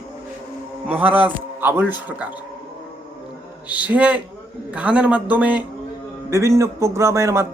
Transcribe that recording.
মহারাজ আবুল সরকার। সে গানের মাধ্যমে, বিভিন্ন প্রোগ্রামের মাধ্যমে।